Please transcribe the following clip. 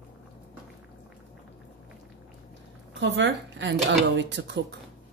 Cover and allow it to cook.